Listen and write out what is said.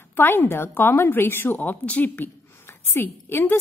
Find the common ratio of GP. See, in this